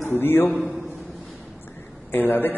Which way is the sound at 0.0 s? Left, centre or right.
Left.